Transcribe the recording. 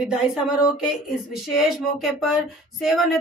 विदाई समारोह के इस विशेष मौके पर सेवानिवृत्त।